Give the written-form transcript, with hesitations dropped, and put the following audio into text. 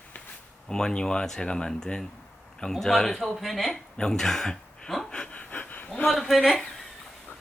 어머니와 제가 만든 명절 엄마도 저거 배네? 명절 어? 엄마도 배네?